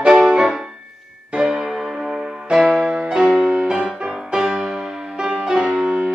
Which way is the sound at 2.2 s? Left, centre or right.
Right.